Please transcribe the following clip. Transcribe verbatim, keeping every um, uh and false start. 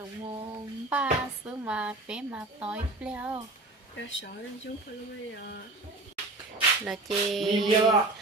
Mồm ba số mà bé mà tối leo là chị.